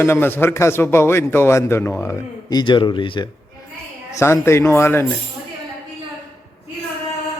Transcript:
આમાં સરખા સ્વભાવ હોય ને તો વાંધો ન આવે, એ જરૂરી છે. શાંતિ નો હાલે ને. હજી ઓલા પિલર.